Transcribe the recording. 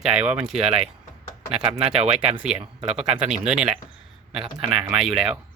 ใจว่ามันคืออะไร นะครับ น่าจะเอาไว้กันเสียงแล้วก็กันสนิมด้วยนี่แหละ นะครับหนาๆมาอยู่แล้ว